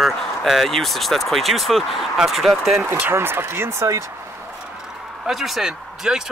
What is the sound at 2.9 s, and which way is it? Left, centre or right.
Speech, right.